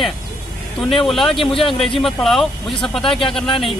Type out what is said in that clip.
तो उन्होंने बोला कि मुझे अंग्रेजी मत पढ़ाओ, मुझे सब पता है क्या करना है नहीं।